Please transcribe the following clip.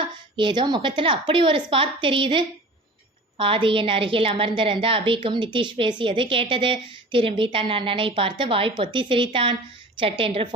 ஏதோ முகத்தில் அப்படி ஒரு ஸ்பார்க் தெரியுது. ஆதியின் அருகில் அமர்ந்திருந்த அபிக்கும் நிதிஷ் பேசியது கேட்டது. திரும்பி தன் அண்ணனை பார்த்து வாய் பொத்தி சிரித்தான். சட்டென்று.